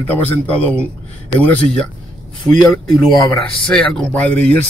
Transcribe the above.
Estaba sentado en una silla, fui y lo abracé al compadre y él.